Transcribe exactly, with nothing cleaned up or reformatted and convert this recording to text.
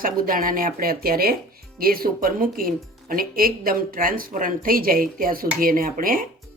સાબુદાણાને આપણે અત્યારે ગેસ ઉપર મૂકીને અને એકદમ ટ્રાન્સપરન્ટ થઈ જાય ત્યાં સુધી એને આપણે.